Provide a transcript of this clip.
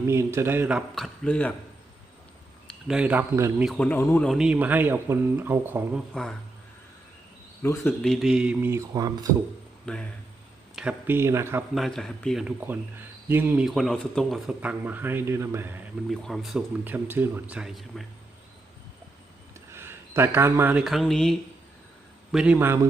มีนจะได้รับคัดเลือก ได้รับเงินมีคนเอานู่นเอานี่มาให้เอาคนเอาของมาฝาก รู้สึกดีๆ มีความสุขนะ happy นะครับ น่าจะ happy กันทุกคน ยิ่งมีคนเอาสตงเอาสตังค์มาให้ด้วยนะแหม มันมีความสุขมันแช่มชื่นหัวใจใช่ไหม แต่การมาในครั้งนี้ ไม่ได้มามือ